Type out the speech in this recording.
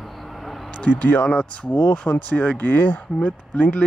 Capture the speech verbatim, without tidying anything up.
Die Diana zwei von C R G mit Blinklicht.